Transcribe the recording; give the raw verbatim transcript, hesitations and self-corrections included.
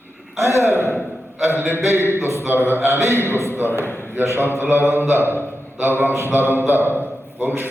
Eğer Ehl-i Beyt dostları ve Ali dostları yaşantılarında, davranışlarında,